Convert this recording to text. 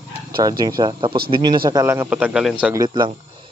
Charging siya. Tapos di nyo na siya kailangan patagalin, saglit lang.